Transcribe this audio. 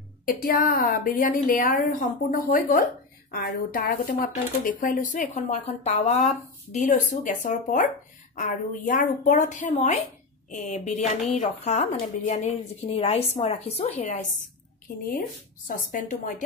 এতিয়া বিৰিয়ানী লেয়াৰ সম্পূৰ্ণ হৈ গ'ল আৰু তাৰ আগতে মই আপোনালোকক দেখুৱাই লৈছোঁ, মই এখন টাৱা দি লৈছোঁ গেছৰ ওপৰত আৰু ইয়াৰ ওপৰতহে মই বিৰিয়ানী ৰখা, মানে বিৰিয়ানীৰ যিখিনি ৰাইচ মই ৰাখিছোঁ, সেই ৰাইচখিনিৰ চচপেনটো মই এতিয়া।